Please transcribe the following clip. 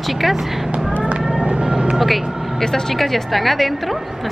Chicas, ok, estas chicas ya están adentro.